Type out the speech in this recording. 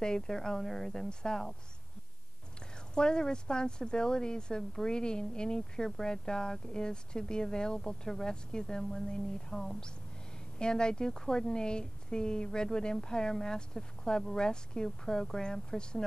Save their owner or themselves. One of the responsibilities of breeding any purebred dog is to be available to rescue them when they need homes. And I do coordinate the Redwood Empire Mastiff Club rescue program for Sonoma.